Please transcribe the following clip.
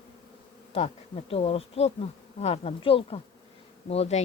Так, медова розплодна, гарна бджолка, молоденька.